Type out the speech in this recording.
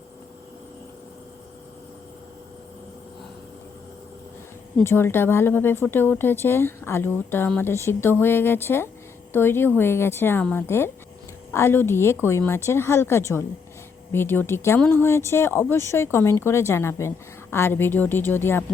ঝোলটা ভালোভাবে ফুটে উঠেছে, আলুটা আমাদের সিদ্ধ হয়ে গেছে, তৈরি হয়ে গেছে আমাদের আলু দিয়ে কই মাছের হালকা ঝোল। ভিডিওটি কেমন হয়েছে অবশ্যই কমেন্ট করে জানাবেন। আর ভিডিওটি যদি আপনার